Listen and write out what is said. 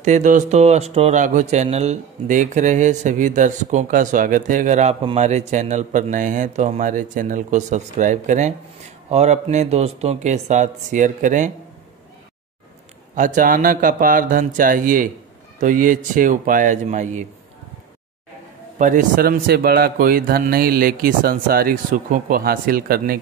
नमस्ते दोस्तों, astro Raghav channel देख रहे सभी दर्शकों का स्वागत है। अगर आप हमारे चैनल पर नए हैं तो हमारे चैनल को सब्सक्राइब करें और अपने दोस्तों के साथ शेयर करें। अचानक अपार धन चाहिए तो ये 6 उपाय आजमाइए। परिश्रम से बड़ा कोई धन नहीं, लेकिन सांसारिक सुखों को हासिल करने।